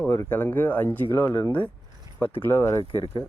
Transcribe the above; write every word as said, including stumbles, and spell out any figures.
ஒரு கிழங்கு அஞ்சு கிலோலேருந்து பத்து கிலோ வரைக்கும் இருக்குது.